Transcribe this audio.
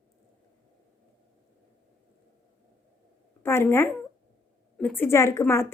பாருங்கள், மிக்சி ஜாருக்கு மாற்றி.